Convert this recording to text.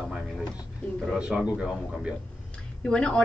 Miami Lakes. Pero eso es algo que vamos a cambiar. Y bueno, ahora.